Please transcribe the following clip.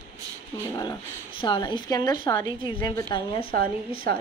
ये वाला सारा इसके अंदर सारी चीज़ें बताई हैं, सारी की सारी।